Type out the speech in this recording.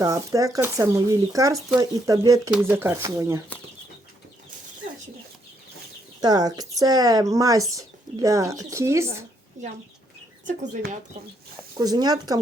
Аптека, це мої лікарства і таблетки від закачування. Так, це мазь для кіз. Ям. Це козеняткам. Козеняткам.